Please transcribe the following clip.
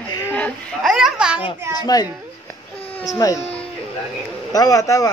Ay, ang pangit niya. Smile. Smile. Tawa, tawa.